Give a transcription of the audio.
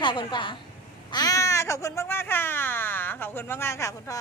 ค่ะคุณป้า ขอบคุณมากๆค่ะ ขอบคุณมากๆค่ะคุณพ่อ